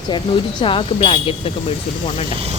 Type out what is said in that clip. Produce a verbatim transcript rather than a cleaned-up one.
ചേട്ടൻ ഒരു ചാക്ക് ബ്ലാങ്കറ്റ്സ് ഒക്കെ മേടിച്ചുകൊണ്ട് പോകണുണ്ട്.